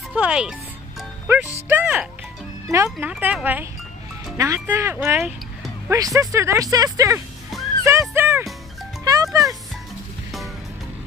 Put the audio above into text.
Place. We're stuck. Nope, not that way. Not that way. Where's sister? There's sister. Sister, help us.